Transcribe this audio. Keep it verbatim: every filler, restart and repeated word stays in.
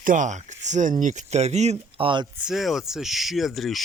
Так, це нектарин, а це оце щедрий.